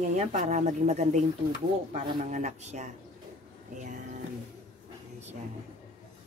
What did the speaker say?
Yan para maging maganda yung tubo, para manganak siya. Ayan. Ayan siya.